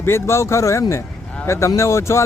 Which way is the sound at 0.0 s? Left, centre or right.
Left.